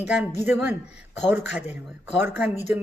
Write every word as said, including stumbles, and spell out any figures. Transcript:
그러니까 믿음은 거룩하다는 거예요. 거룩한 믿음.